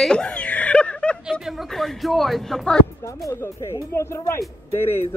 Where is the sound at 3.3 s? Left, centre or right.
Left.